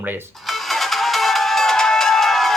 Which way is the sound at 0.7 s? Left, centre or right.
Centre.